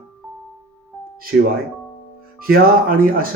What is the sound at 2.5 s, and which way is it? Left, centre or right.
Speech, right.